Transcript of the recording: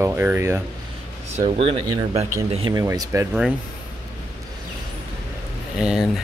Area. So we're going to enter back into Hemingway's bedroom. And